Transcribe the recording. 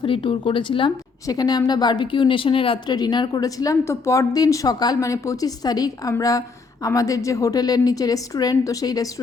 Tour করেছিলাম। সেখানে আমরা বারবিকিউ নেশনে রাত্রে ডিনার করেছিলাম। তো পরদিন সকাল মানে 25 তারিখ আমরা আমাদের যে হোটেলের নিচে রেস্টুরেন্ট, তো সেই